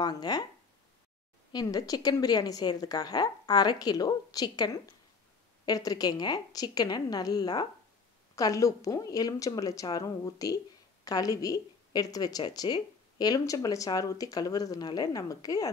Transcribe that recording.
வாங்க. இந்த சிக்கன் பிரியாணி செய்கிறதுக்காக 1/2 கிலோ சிக்கன் எடுத்திருக்கேங்க. சிக்கனை நல்லா கல்லுப்பும் எலுமிச்சம்பழச்சாறும் ஊற்றி கழுவி எடுத்து வச்சாச்சு. எலுமிச்சம்பழச்சாறு ஊற்றி கழுவுறதுனால நமக்கு